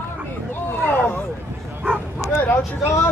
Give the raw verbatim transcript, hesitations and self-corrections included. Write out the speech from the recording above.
Oh. Good, out your dog.